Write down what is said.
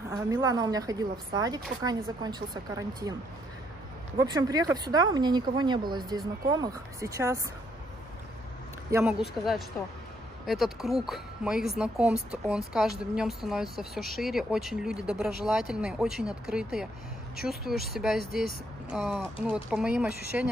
Милана у меня ходила в садик, пока не закончился карантин. В общем, приехав сюда, у меня никого не было здесь знакомых. Сейчас я могу сказать, что этот круг моих знакомств, он с каждым днем становится все шире. Очень люди доброжелательные, очень открытые. Чувствуешь себя здесь, ну вот по моим ощущениям,